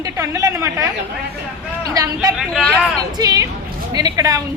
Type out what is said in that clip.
టన్నులు అనమాట. ఇదంతా 2 ఇయర్స్ నుంచి నేను ఇక్కడ.